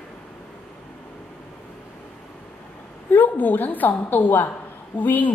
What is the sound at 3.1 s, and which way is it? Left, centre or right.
A woman's voice, left.